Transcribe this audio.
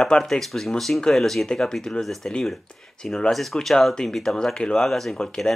Parte expusimos 5 de los 7 capítulos de este libro. Si no lo has escuchado, te invitamos a que lo hagas en cualquiera de